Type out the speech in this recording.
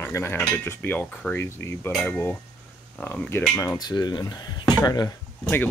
Not gonna have it just be all crazy, but I will get it mounted and try to make it